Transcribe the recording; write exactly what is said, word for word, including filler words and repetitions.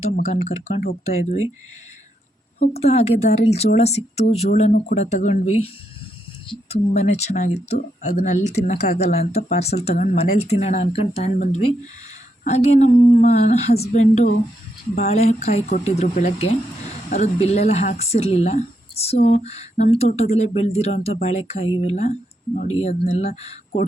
ಮಗನ ಕರ್ಕೊಂಡು ಹೋಗ್ತಾಯಿದ್ವಿ. ಹೋಗ್ತಾ ಹಾಗೆ ದಾರೀಲಿ ಜೋಳ ಸಿಕ್ತು, ಜೋಳನೂ ಕೂಡ ತಗೊಂಡ್ವಿ. ತುಂಬಾ ಚೆನ್ನಾಗಿತ್ತು. ಅದನ್ನ ಅಲ್ಲಿ ತಿನ್ನೋಕ್ಕಾಗಲ್ಲ ಅಂತ ಪಾರ್ಸೆಲ್ ತಗೊಂಡು ಮನೇಲಿ ತಿನ್ನೋಣ ಅಂದ್ಕೊಂಡು ತಗೊಂಡು ಬಂದ್ವಿ. ಹಾಗೆ ನಮ್ಮ ಹಸ್ಬೆಂಡು ಬಾಳೆಕಾಯಿ ಕೊಟ್ಟಿದ್ದರು ಬೆಳಗ್ಗೆ, ಅದ್ರದ್ದು ಬಿಲ್ಲೆಲ್ಲ ಹಾಕ್ಸಿರಲಿಲ್ಲ. ಸೊ ನಮ್ಮ ತೋಟದಲ್ಲೇ ಬೆಳೆದಿರೋಂಥ ಬಾಳೆಕಾಯಿ ಇವೆಲ್ಲ ನೋಡಿ, ಅದನ್ನೆಲ್ಲ ಕೊಡ್.